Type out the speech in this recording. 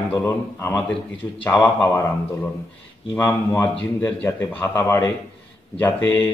আন্দোলন আমাদের কিছু চাওয়া পাওয়ার আন্দোলন। ইমাম মুয়াজ্জিনদের যাতে ভাতা বাড়ে, যাতে